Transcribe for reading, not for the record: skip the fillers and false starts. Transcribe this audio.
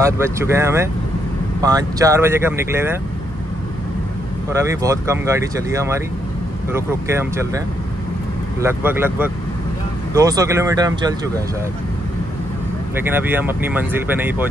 7 बज चुके हैं हमें, 5-4 बजे के हम निकले हुए हैं और अभी बहुत कम गाड़ी चली है हमारी, रुक रुक के हम चल रहे हैं। लगभग 200 किलोमीटर हम चल चुके हैं शायद, लेकिन अभी हम अपनी मंजिल पे नहीं पहुंचे।